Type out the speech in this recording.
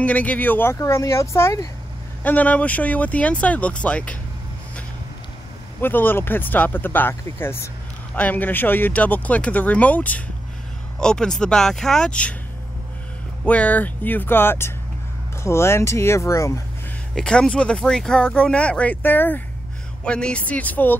I'm going to give you a walk around the outside, and then I will show you what the inside looks like with a little pit stop at the back, because I am going to show you double click of the remote opens the back hatch where you've got plenty of room. It comes with a free cargo net right there. When these seats fold